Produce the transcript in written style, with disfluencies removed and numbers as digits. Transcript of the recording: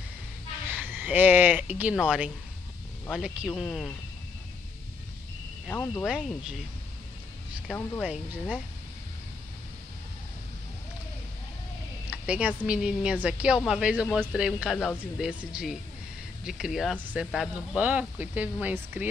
Ignorem. Olha aqui um... É um duende? Acho que é um duende, né? Tem as menininhas aqui, ó. Uma vez eu mostrei um casalzinho desse de criança sentado no banco e teve uma inscrita.